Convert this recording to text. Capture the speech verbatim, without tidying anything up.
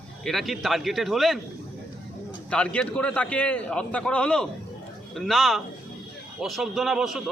এটা কি টার্গেটেড হলেন? টার্গেট করে তাকে হত্যা করা হলো না অসাবধানতাবশত?